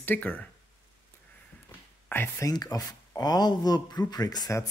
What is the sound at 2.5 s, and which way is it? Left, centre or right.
Speech, left.